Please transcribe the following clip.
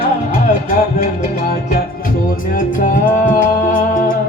कारण माझ्या सोन्याचा.